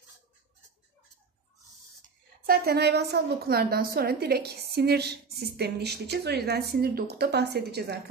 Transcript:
Zaten hayvansal dokulardan sonra direkt sinir sistemini işleyeceğiz. O yüzden sinir dokuda bahsedeceğiz arkadaşlar.